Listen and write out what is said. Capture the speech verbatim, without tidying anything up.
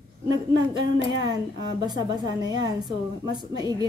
Nag, nag ano na yan, uh, basa-basa na yan. So, mas maigi.